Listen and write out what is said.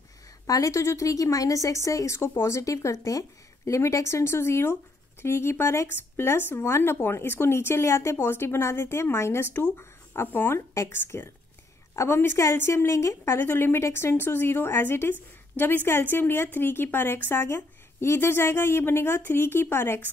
पहले तो जो 3 की माइनस एक्स है इसको पॉजिटिव करते हैं, limit x tends to 0 3 की power x plus 1 upon, इसको नीचे ले आते हैं, पॉजिटिव बना देते हैं, -2 upon x square. अब हम इसका एलसीएम लेंगे, पहले तो limit x tends to 0 as it is, जब इसका एलसीएम लिया 3 की पावर एक्स आ गया, ये इधर जाएगा, ये बनेगा 3 की पावर एक्स।